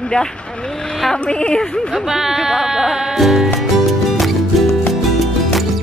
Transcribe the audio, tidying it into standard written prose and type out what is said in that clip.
Indah. Amin. Amin. Bye bye. Bye-bye.